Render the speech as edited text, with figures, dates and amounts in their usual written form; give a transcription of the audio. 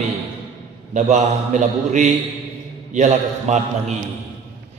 Me, naba me la buhrieh ïa la ka khmat na ngi.